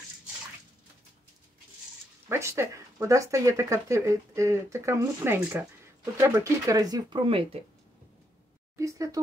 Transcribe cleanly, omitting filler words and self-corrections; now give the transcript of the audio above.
Бачите, вода стає така мутненька, то треба кілька разів промити. Після того,